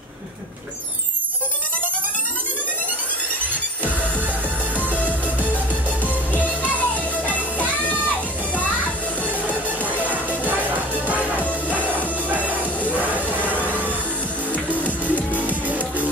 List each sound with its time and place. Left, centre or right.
4.7 s music: left
9.7 s music: right
11.3 s music: left
14.5 s music: left